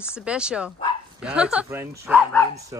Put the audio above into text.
Special. Yeah, it's a French name, so.